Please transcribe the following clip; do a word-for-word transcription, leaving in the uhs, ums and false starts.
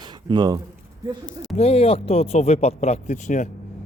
No. No i jak to co wypadł praktycznie.